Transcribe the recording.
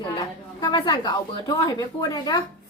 ถ้าว่าสั่นก็เอาเบอร์โทรให้แม่ครูได้เด้อ